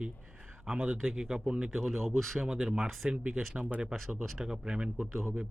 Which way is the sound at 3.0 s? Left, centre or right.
Right.